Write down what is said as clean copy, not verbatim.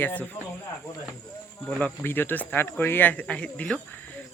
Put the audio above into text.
আছোঁ। ব'লক, ভিডিঅ'টো ষ্টাৰ্ট কৰি আহি দিলোঁ।